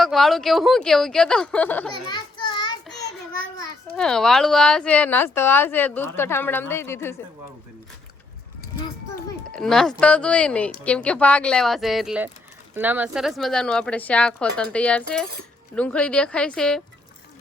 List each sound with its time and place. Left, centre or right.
0.0 s a woman's voice: centre
2.0 s children playing: centre
3.9 s a woman's voice: centre
9.5 s a woman's voice: centre